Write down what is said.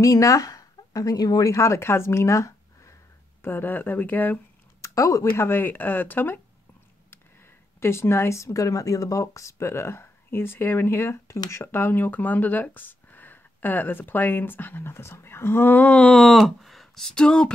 Mina. I think you've already had a Kasmina, but there we go. Oh, we have a Tomik. Just nice. We got him at the other box, but he's here and here to shut down your commander decks. There's a plains and another zombie. Oh, stop.